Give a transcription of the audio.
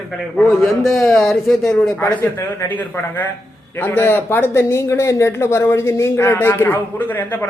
தலைவர். ஓ, எந்த அரசியல் தலைவருடைய படத்தை, அரசியல் தலைவர், நடிகர் படங்க, அந்த படத்தை நீங்களே நெட்டில் வரவழைச்சு நீங்களே டைக்கிறீங்க. அவங்க கொடுக்குற எந்த படம்.